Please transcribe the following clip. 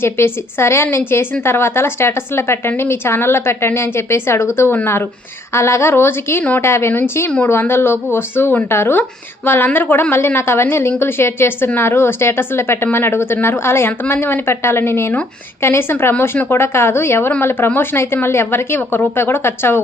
చెప్పేసి. సరే అని నేను చేసిన తర్వాత అలా స్టేటస్లో పెట్టండి, మీ ఛానల్లో పెట్టండి అని చెప్పేసి అడుగుతూ ఉన్నారు. అలాగా రోజుకి 150 నుంచి 300 లోపు వస్తూ ఉంటారు. వాళ్ళందరూ కూడా మళ్ళీ నాకు అవన్నీ లింకులు షేర్ చేస్తున్నారు, స్టేటస్లో పెట్టమని అడుగుతున్నారు. అలా ఎంతమంది అని పెట్టాలని నేను కనీసం ప్రమోషన్ కూడా కాదు. ఎవరు మళ్ళీ ప్రమోషన్ అయితే మళ్ళీ ఎవరికి ఒక రూపాయి కూడా ఖర్చు.